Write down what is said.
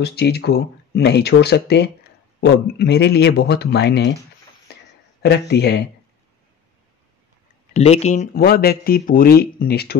उस चीज़ को नहीं छोड़ सकते, वह मेरे लिए बहुत मायने रखती है। लेकिन वह व्यक्ति पूरी निष्ठुर।